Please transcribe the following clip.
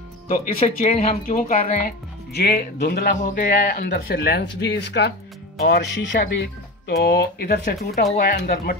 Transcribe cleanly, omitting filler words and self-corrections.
तो इसे चेंज हम क्यों कर रहे हैं, ये धुंधला हो गया है अंदर से लेंस भी इसका और शीशा भी, तो इधर से टूटा हुआ है, अंदर।